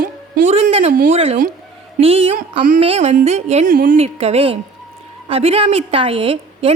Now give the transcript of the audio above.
முருந்தன மூரலும் நீயும் அம்மே வந்து என் முன் நிற்கவே. அபிராமி தாயே, என்.